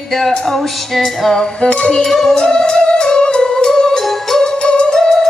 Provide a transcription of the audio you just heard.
The ocean of the people.